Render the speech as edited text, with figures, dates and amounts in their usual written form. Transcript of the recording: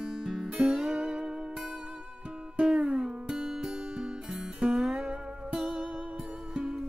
(no speech)